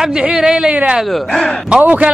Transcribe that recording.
Cabdi Xiirey la yidhaahdo oo u kala.